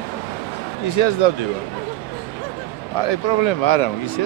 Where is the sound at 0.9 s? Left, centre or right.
Left.